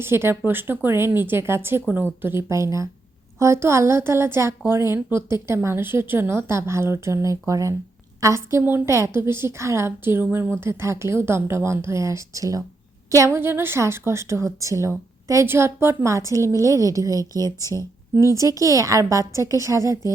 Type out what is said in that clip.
সেটার প্রশ্ন করে নিজের কাছে কোনো উত্তরই পাই না। হয়তো আল্লাহ তাআলা যা করেন প্রত্যেকটা মানুষের জন্য তা ভালোর জন্যই করেন। আজকে মনটা এত বেশি খারাপ যে রুমের মধ্যে থাকলেও দমটা বন্ধ হয়ে আসছিল, কেমন যেন শ্বাসকষ্ট হচ্ছিল। তাই ঝটপট মা ছেলে মিলে রেডি হয়ে গিয়েছি। নিজেকে আর বাচ্চাকে সাজাতে।